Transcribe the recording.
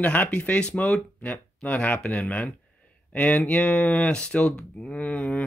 Into happy face mode? Nah, not happening, man. And yeah, still.